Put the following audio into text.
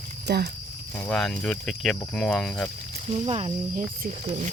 จ้ะ เมื่อวานหยุดไปเก็บบักม่วงครับ เมื่อวานนี้เฮ็ดสิขึ้น